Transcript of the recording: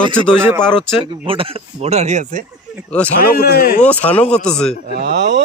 হচ্ছে দইজে পার হচ্ছে। বর্ডারই আছে। ও স্নানও করতেছে, ও স্নানও করতেছে।